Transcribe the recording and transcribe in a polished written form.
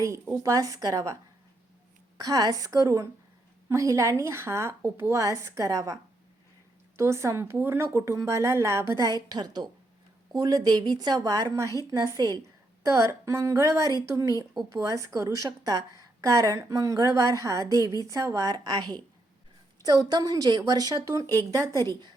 उपास करावा. खास करून महिलांनी हा उपवास करावा. तो संपूर्ण कुटुंबाला लाभदायक ठरतो. कुलदेवीचा वार माहीत नसेल तर मंगळवारी तुम्ही उपवास करू शकता, कारण मंगळवार हा देवीचा वार आहे. चौथं म्हणजे वर्षातून एकदा तरी.